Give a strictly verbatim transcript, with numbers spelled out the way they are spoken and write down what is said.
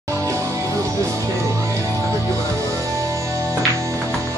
Who's this kid? I forget what I was.